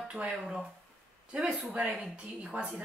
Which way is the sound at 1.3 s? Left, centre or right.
Centre.